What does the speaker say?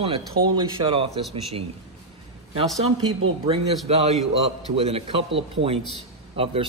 Want to totally shut off this machine. Now, some people bring this value up to within a couple of points of their